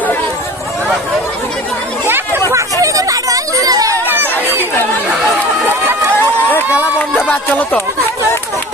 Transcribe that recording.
খেলা বন্ধ, বাদ চলো তো।